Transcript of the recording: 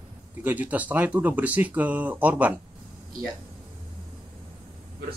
3,5 juta itu udah bersih ke korban? Iya.